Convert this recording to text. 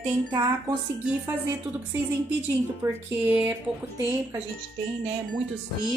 Tentar conseguir fazer tudo que vocês vêm pedindo, porque é pouco tempo que a gente tem, né? Muitos vídeos.